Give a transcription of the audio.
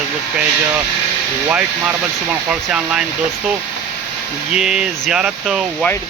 Facebook page white marble Suban से online. दोस्तों, ये ज़ियारत वाइट।